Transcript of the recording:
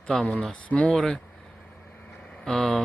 Там у нас море.